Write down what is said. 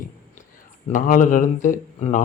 4லேருந்து